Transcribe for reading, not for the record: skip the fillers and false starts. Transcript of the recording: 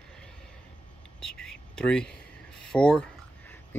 3, 4.